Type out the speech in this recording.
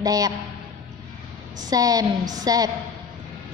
Đẹp. Xem xẹp.